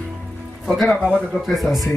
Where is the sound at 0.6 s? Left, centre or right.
Centre.